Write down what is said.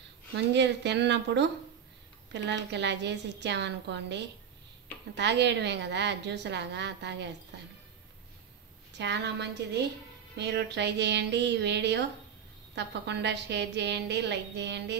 ముంజలు తిన్నప్పుడు పిల్లలకి ఇలా చేసి ఇచ్చామనుకోండి, తాగేయడమే కదా, జ్యూస్ లాగా తాగేస్తారు. చాలా మంచిది. మీరు ట్రై చేయండి. ఈ వీడియో తప్పకుండా షేర్ చేయండి, లైక్ చేయండి.